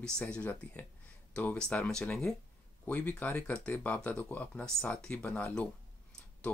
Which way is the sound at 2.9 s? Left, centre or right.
Left.